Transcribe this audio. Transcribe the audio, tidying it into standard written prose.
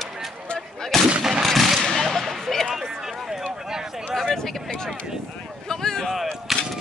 Okay, I'm gonna take a picture. Don't move.